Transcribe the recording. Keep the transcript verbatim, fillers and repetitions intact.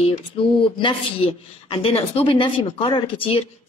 أسلوب نفي. عندنا أسلوب النفي متكرر كتير.